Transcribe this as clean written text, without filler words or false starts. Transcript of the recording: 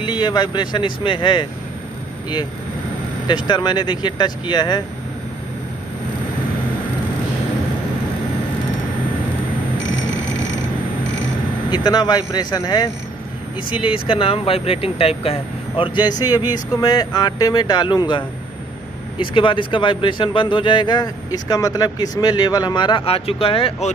ये वाइब्रेशन इसमें है। ये टेस्टर मैंने देखिए टच किया है, इतना वाइब्रेशन है, इसीलिए इसका नाम वाइब्रेटिंग टाइप का है। और जैसे ही अभी इसको मैं आटे में डालूंगा, इसके बाद इसका वाइब्रेशन बंद हो जाएगा। इसका मतलब कि इसमें लेवल हमारा आ चुका है और।